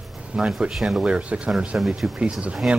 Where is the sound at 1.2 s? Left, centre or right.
Centre.